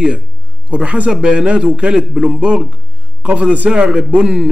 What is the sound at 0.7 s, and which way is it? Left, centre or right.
A man's voice, right.